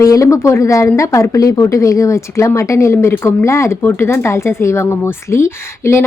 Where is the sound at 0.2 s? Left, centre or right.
Left.